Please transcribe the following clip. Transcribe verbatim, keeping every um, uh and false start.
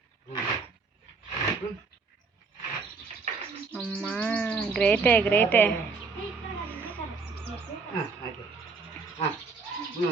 అమ్మా, గ్రేటే గ్రేటే. అయితే.